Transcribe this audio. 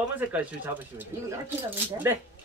검은 색깔 줄 잡으시면 됩니다. 이거 이렇게 잡으면 돼? 네.